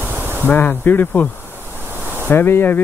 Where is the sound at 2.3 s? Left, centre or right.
Left.